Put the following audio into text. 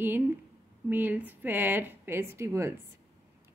In meals, fair, festivals.